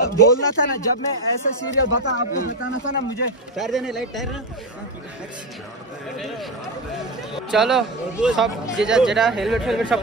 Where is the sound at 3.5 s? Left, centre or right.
Centre.